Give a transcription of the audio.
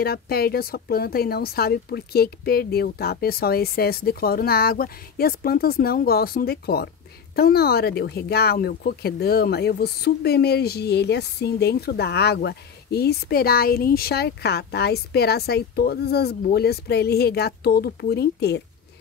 Perde a sua planta e não sabe por que que perdeu, tá, pessoal? É excesso de cloro na água e as plantas não gostam de cloro. Então, na hora de eu regar o meu kokedama, eu vou submergir ele assim dentro da água e esperar ele encharcar, tá? Esperar sair todas as bolhas para ele regar todo por inteiro.